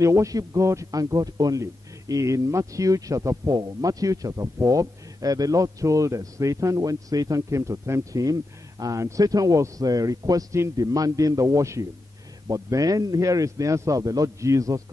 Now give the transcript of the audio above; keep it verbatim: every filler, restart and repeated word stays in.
You worship God and God only. In Matthew chapter four, Matthew chapter four, uh, the Lord told uh, Satan, when Satan came to tempt him, and Satan was uh, requesting, demanding the worship. But then here is the answer of the Lord Jesus.